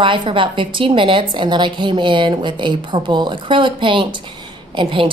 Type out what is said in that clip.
Dry for about 15 minutes, and then I came in with a purple acrylic paint and painted.